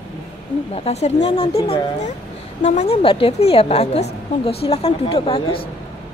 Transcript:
Ini Mbak kasirnya nanti namanya Mbak Devi ya, Pak Agus. Monggo silahkan duduk, Pak Agus.